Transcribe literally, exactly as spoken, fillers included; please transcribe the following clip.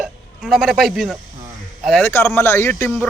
നമ്മുടെ മറ്റേ പൈപ്പിൽ നിന്ന്, അതായത് കർമ്മല ഈ ടിമ്പർ.